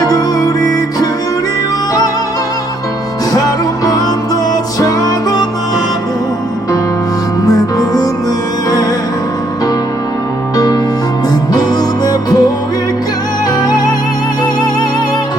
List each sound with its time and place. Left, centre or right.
0.1 s music: left
4.8 s music: left
7.5 s music: left
12.0 s music: left